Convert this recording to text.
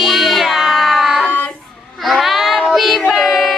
Happy.